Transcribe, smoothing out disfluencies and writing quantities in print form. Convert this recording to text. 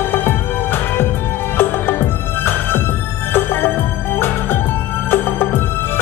(no speech)